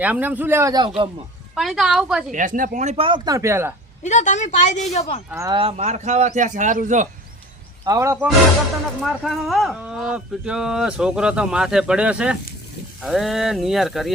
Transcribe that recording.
એમને એમ શું લેવા જાવ ગામમાં? પણ એ તો આવું પછી. ભેંસને પાણી પાવો કે તાણ પેલા? એ તો તમે પાઈ દેજો પણ. હા, માર ખાવા થયા છે, સારું જો. આવડા કોમ ના કરતા નક માર ખાનો હો. પીટ્યો છોકરો તો માથે પડ્યો છે, હવે નિયાર કરીએ.